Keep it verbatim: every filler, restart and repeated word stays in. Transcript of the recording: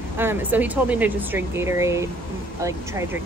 Um, so he told me to just drink Gatorade, like try drinking.